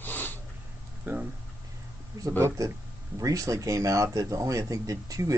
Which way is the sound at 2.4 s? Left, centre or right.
Right.